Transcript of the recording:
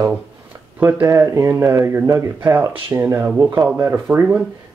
So put that in your nugget pouch, and we'll call that a free one.